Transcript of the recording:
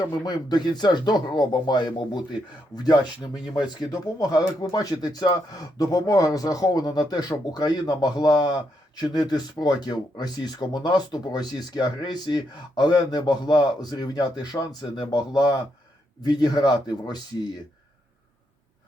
Ми до кінця ж до гроба маємо бути вдячними німецькій допомоги. Але, як ви бачите, ця допомога розрахована на те, щоб Україна могла чинити спротив російському наступу, російській агресії, але не могла зрівняти шанси, не могла відіграти в Росії.